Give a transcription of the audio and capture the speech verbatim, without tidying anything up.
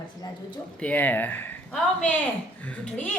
જોજો. તે. હા, મેં જૂઠડી.